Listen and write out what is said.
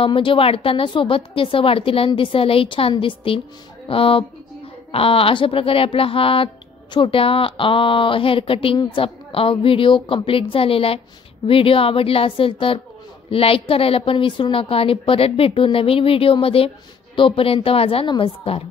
म्हणजे वाढताना सोबत केस वाढतील आणि दिसायलाही छान दिसतील. अशा प्रकारे आपला हा छोट्या हेअर कटिंगचा व्हिडिओ कंप्लीट झालेला आहे. व्हिडिओ आवडला असेल तर लाईक करायला पण विसरू नका आणि परत भेटू नवीन व्हिडिओमध्ये. तोपर्यंत माझा नमस्कार.